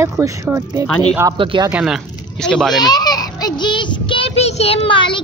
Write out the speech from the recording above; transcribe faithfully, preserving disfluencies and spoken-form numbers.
खुश होते। हाँ जी, आपका क्या कहना है इसके बारे में? जिसके पीछे मालिक।